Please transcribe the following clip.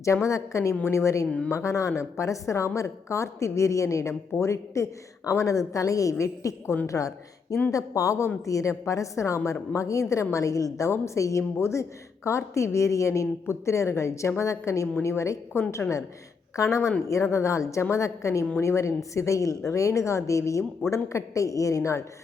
ஜமதக்கனி முனிவரின் மகனான பரசுராமர் கார்த்திவீரியனிடம் போரிட்டு அவனது தலையை வெட்டி கொன்றார். இந்த பாவம் தீர பரசுராமர் மகேந்திர மலையில் தவம் செய்யும்போது கார்த்திவீரியனின் புத்திரர்கள் ஜமதக்கனி முனிவரை கொன்றனர். கணவன் இறந்ததால் ஜமதக்கனி முனிவரின் சிதையில் ரேணுகா தேவியும் உடன்கட்டை ஏறினாள்.